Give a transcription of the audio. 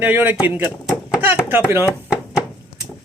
แนวอยู่ได้กินกันคักครับพี่น้อง